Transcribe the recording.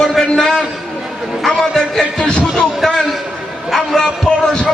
করবেন না, আমাদেরকে একটু সুযোগ দেন। আমরা পৌরসভা।